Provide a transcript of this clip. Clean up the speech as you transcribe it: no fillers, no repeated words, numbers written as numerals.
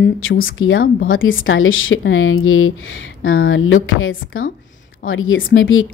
Choose किया। बहुत ही stylish ये लुक है इसका। और ये इसमें भी एक